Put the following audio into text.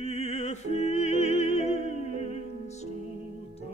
Hier findest du.